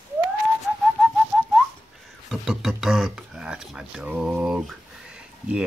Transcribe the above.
Pup, pup, pup, pup. That's my dog. Yeah.